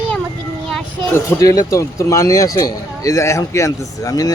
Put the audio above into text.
আমাকে নিয়ে আসে। তো ছুটি হলে তো তোর মা নিয়ে আসে। এই যে এখন কি আনতেছে? আমি।